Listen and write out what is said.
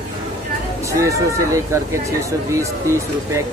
600 से लेकर के 620-30 रुपये।